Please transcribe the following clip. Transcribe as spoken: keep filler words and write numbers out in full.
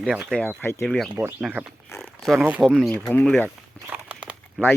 แล้วแต่ใครจะเลือกบทนะครับ ส่วนของผมนี่ผมเลือก หลาย